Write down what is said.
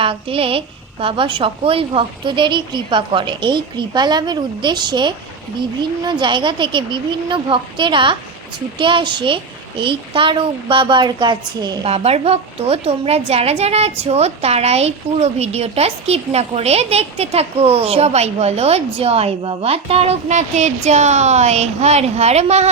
ডাকলে বাবা সকল ভক্তদেরই কৃপা করে। এই কৃপা লাভের উদ্দেশ্যে বিভিন্ন জায়গা থেকে বিভিন্ন ভক্তেরা ছুটে আসে এই তারক বাবার কাছে। বাবার ভক্ত তোমরা যারা যারা আছো তারা এই পুরো ভিডিওটা স্কিপ না করে দেখতে থাকো। সবাই বলো জয় বাবা তারকনাথের জয়, হর হর মহা।